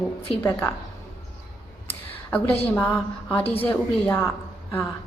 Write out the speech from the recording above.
Feedback ကအခုလက်ရှိမှာတည်ဆဲဥပဒေရ။